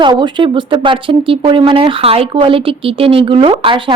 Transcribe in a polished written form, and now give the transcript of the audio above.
অবশ্যই বুঝতে পারছেন কি পরিমাণের high quality kitten এগুলো। আর।